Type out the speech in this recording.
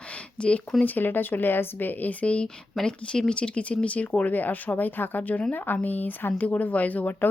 যে এক্ষুনি ছেলেটা চলে আসবে, এসেই মানে কিচিরমিচির কিচিরমিচির করবে, আর সবাই থাকার জন্য না আমি শান্তি করে ভয়েস ওভারটাও।